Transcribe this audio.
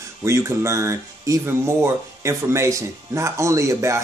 where you can learn even more information, not only about